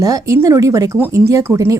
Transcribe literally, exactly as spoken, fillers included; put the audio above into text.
இந்த நொடி வரைக்கும் இந்தியா கூட்டணி.